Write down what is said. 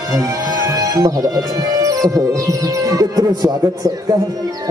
महाराज, यत्रो स्वागत सत्कार।